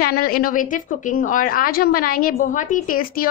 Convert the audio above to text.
Channel innovative cooking. और आज हम बनाएंगे बहुत ही टेस्टी।